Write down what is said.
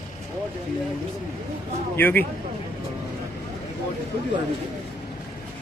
Yogi.